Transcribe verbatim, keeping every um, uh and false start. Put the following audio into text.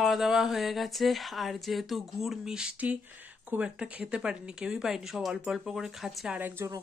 খাওয়া দাওয়া হয়ে গেছে, আর যেহেতু গুড় মিষ্টি খুব একটা খেতে পারিনি, কেউই পারিনি, সব অল্প অল্প করে খাচ্ছে। আর একজন।